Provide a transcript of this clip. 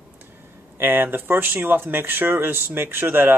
And the first thing you have to make sure is make sure that